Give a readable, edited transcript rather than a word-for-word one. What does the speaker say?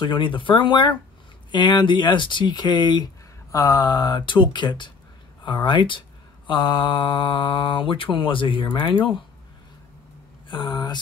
So you'll need the firmware and the STK toolkit. All right. Which one was it here? Manual?